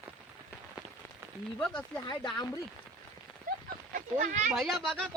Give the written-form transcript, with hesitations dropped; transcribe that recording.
ही बघ कसली हाय डांबरी. कोण भैया बघा.